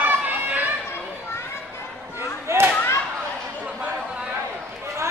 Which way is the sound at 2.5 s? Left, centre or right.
Right.